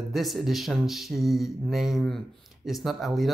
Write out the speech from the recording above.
This edition, she name is not Alita.